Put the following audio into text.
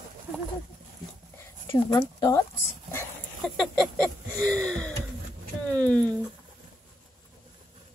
Two rump dots.